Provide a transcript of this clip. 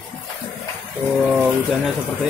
Tuh, hujannya seperti